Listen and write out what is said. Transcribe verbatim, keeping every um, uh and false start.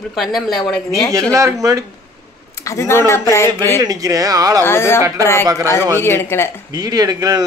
இப்படி பண்ணம்ல உனக்கு நீ எல்லாருக்கும் முன்னாடி அதுதான் வந்து வெளியில நிக்கிறேன். ஆள் அவ்வளவு பேர் கட்டடம் பாக்குறாங்க. வீடியோ எடுக்கல. வீடியோ எடுக்கல.